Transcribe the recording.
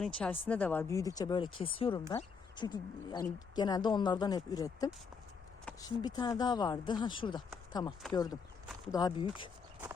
İçerisinde de var. Büyüdükçe böyle kesiyorum ben. Çünkü yani genelde onlardan hep ürettim. Şimdi bir tane daha vardı. Ha şurada. Tamam, gördüm. Bu daha büyük.